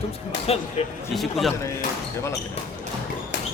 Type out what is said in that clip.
29점. 개발랐네.